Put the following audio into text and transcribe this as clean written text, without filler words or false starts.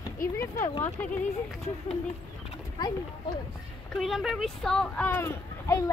Even if I walk, I can easily jump from these tiny holes. Remember we saw a